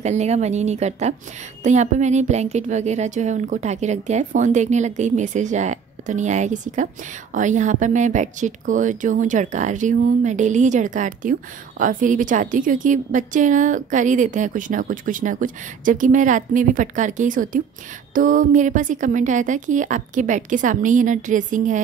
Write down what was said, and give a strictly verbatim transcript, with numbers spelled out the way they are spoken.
निकलने का मन ही नहीं करता। तो यहाँ पर मैंने ब्लैंकेट वगैरह जो है उनको उठा के रख दिया है। फ़ोन देखने लग गई, मैसेज आया तो नहीं आया किसी का। और यहाँ पर मैं बेडशीट को जो हूँ झड़कार रही हूँ, मैं डेली ही झड़कारती हूँ और फिर ही बिछाती हूँ, क्योंकि बच्चे ना कर ही देते हैं कुछ ना कुछ कुछ ना कुछ, जबकि मैं रात में भी फटकार के ही सोती हूँ। तो मेरे पास एक कमेंट आया था कि आपके बेड के सामने ही है ना ड्रेसिंग है।